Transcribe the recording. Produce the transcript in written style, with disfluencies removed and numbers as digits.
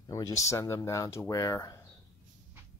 And we just send them down to where